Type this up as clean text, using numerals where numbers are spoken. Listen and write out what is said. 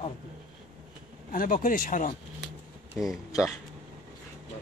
أرضي. أنا باكلش حرام. صح.